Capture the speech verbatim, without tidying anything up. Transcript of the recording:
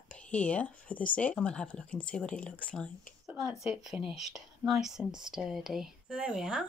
Here for the zip, and we'll have a look and see what it looks like. So that's it finished, nice and sturdy. So there we are.